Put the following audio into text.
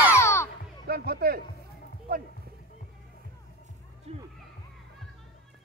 Don Fateh. One, two.